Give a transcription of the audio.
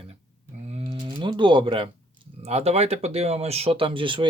Ну, добре. А давайте подивимось, що там зі швидкістю.